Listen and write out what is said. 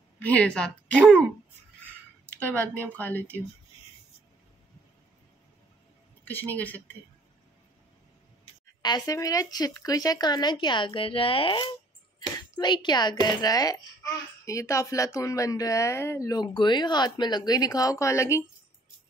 मेरे साथ क्यों? कोई बात नहीं, अब खा लेती हूँ, कुछ नहीं कर सकते। ऐसे मेरा चिटकू सा काना क्या कर रहा है भाई, क्या कर रहा है? ये तो अफलातून बन रहा है। लग गई हाथ में, लग गई, दिखाओ कहाँ लगी।